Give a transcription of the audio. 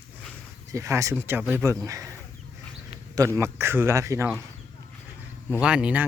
สิพาซุมเจ้าไปเบิ่งต้นมะเขือพี่น้อง มื้อวานนี้นาง